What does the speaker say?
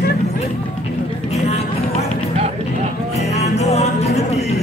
And I know I'm gonna be.